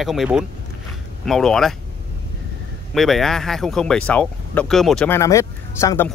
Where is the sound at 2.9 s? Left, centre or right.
Centre.